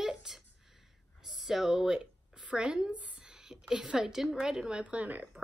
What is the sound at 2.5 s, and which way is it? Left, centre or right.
A woman's voice, right.